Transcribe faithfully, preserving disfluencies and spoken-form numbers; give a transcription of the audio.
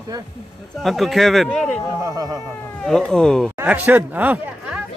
Uncle Kevin. Oh oh, action. ເອົາ.